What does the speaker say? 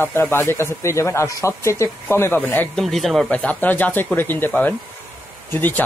আপনারা বাজের কাছে পেয়ে যাবেন, আর সবচেয়ে কমে পাবেন, একদম রিজনেবল প্রাইস। আপনারা যাচাই করে কিনতে পারেন যদি চান।